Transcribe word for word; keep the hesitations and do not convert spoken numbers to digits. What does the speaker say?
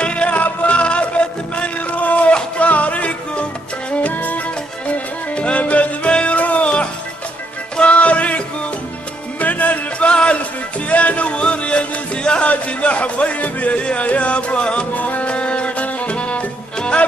يابا أبد ما يروح طاريكم، أبد ما يروح طاريكم من البال بجين وريد زياج لحبيبي يا يابا.